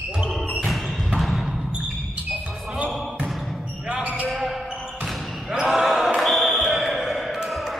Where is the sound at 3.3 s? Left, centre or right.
Centre.